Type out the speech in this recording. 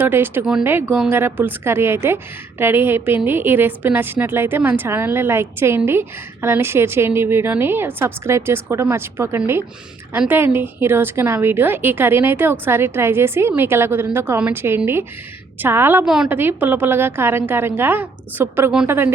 టేస్ట్గా ఉండే గోంగూర పులుసు కర్రీ అయితే రెడీ అయిపోయింది. ఈ రెసిపీ నచ్చినట్లయితే మన ఛానల్ని లైక్ చేయండి, అలానే షేర్ చేయండి, ఈ వీడియోని సబ్స్క్రైబ్ చేసుకోవడం మర్చిపోకండి. అంతే అండి ఈ రోజుకి నా వీడియో. ఈ కర్రీని అయితే ఒకసారి ట్రై చేసి మీకు ఎలా కుదిరిందో కామెంట్ చేయండి. చాలా బాగుంటుంది, పుల్ల పుల్లగా కారం కారంగా సూపర్గా ఉంటుందండి.